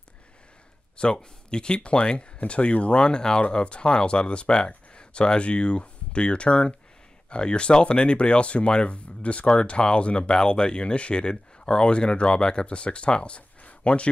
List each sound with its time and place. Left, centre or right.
0.9 s speech: left